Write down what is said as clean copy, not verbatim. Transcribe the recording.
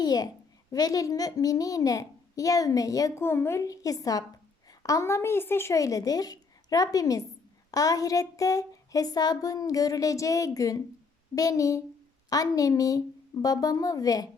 Velil müminine yevme yekumul hisab. Anlamı ise şöyledir. Rabbimiz ahirette hesabın görüleceği gün beni, annemi, babamı ve